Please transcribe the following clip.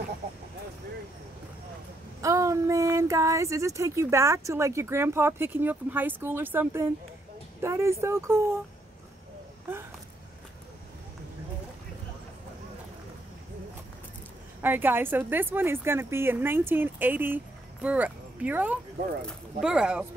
Oh man, guys, does this take you back to like your grandpa picking you up from high school or something? That is so cool. All right, guys, so this one is going to be a 1980 Burro. Burro? Burro.